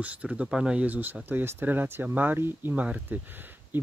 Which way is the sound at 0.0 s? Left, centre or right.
Right.